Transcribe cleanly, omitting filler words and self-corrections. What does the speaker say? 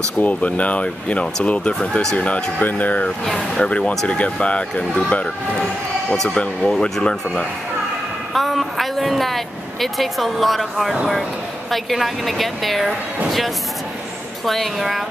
School, but now, you know, it's a little different this year. Now that you've been there, everybody wants you to get back and do better. What's it been? What did you learn from that? I learned that it takes a lot of hard work. Like, you're not going to get there just playing around.